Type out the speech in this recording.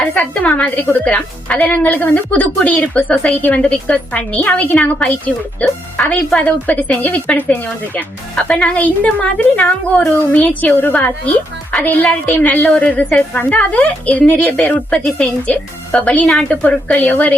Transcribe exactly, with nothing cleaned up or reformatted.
அது சத்துமா மாதிரி கொடுக்குறோம். அதை எங்களுக்கு வந்து புதுக்குடியிருப்பு சொசைட்டி வந்து ரிக்வஸ்ட் பண்ணி அவைக்கு நாங்க பயிற்சி கொடுத்து அவை இப்ப அதை உற்பத்தி செஞ்சு விற்பனை செஞ்சு கொண்டிருக்கேன். அப்ப நாங்க இந்த மாதிரி நாங்க ஒரு முயற்சியை உருவாக்கி அது எல்லார்ட்டையும் நல்ல ஒரு ரிசல்ட் வந்து அதை நிறைய பேர் உற்பத்தி செஞ்சு இப்ப வெளிநாட்டு பொருட்கள் எவ்வளவு.